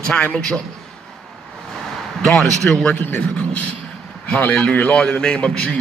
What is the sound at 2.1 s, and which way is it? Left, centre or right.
A man's voice, centre.